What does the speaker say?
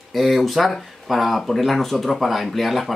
usar para ponerlas nosotros, para emplearlas.